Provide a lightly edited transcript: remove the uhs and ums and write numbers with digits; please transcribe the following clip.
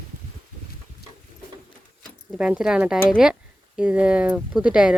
இது பஞ்சரான டயரு, இது புது டயரு.